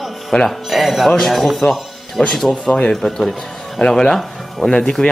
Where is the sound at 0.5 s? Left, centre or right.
Centre.